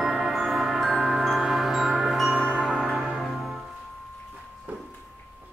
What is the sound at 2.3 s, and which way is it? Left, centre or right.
Music, centre.